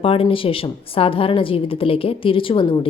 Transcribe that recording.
വേർപാടിനു ശേഷം സാധാരണ ജീവിതത്തിലേക്ക് തിരിച്ചു വന്നുകൊണ്ടിരിക്കുകയാണ്.